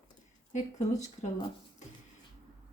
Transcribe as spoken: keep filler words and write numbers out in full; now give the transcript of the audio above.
Ve Kılıç Kralı.